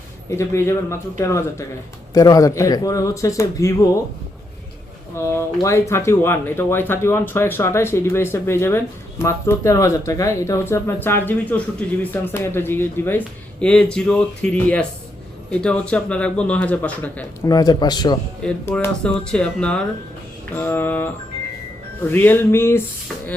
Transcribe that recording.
এটা পেয়ে যাবেন মাত্র 13,000 টাকায়। 13,000 টাকায়। এরপরে হচ্ছে যে ভিভো Y31, এটা Y31 6/128, এই ডিভাইসটা পেয়ে যাবেন মাত্র 13,000 টাকায়। এটা হচ্ছে আপনার 4 জিবি 64 জিবি স্যামসাং একটা ডিভাইস, A03s। এটা হচ্ছে আপনার রাখবো 9500 টাকায়। 9500। এরপরে আছে হচ্ছে আপনার রিয়েলমি।